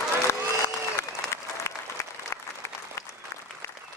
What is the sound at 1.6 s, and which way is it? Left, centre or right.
Applause, left.